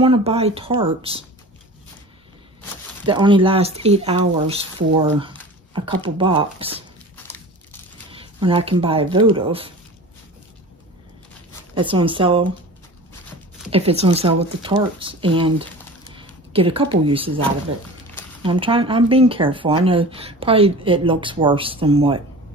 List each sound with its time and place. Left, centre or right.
0.0 s speech: centre
3.1 s speech: centre
5.7 s speech: centre
8.1 s speech: centre
11.7 s speech: centre
13.7 s speech: centre
18.4 s speech: centre